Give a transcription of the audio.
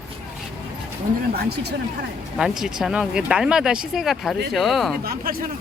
오늘은 17,000원 팔아요. 17,000원. 이게 날마다 시세가 다르죠? 18,000원.